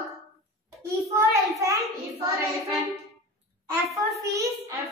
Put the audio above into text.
E for elephant. E for elephant. F for fish. F.